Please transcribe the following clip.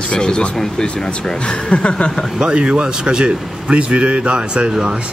So this one, please do not scratch. But if you want to scratch it, please video it down and send it to us.